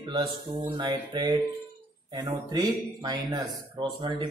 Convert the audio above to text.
Plus 2 nitrate NO3 minus cross multiply.